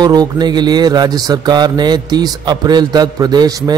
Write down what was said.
रोकने के लिए राज्य सरकार ने 30 अप्रैल तक प्रदेश में।